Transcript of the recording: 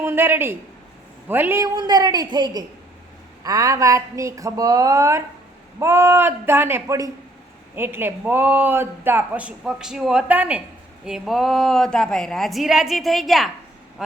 ઉંદરડી ભલી ઉંદરડી થઈ ગઈ. આ વાતની ખબર બધાને પડી, એટલે બધા પશુ પક્ષીઓ હતા ને એ બધા ભાઈ રાજી રાજી થઈ ગયા.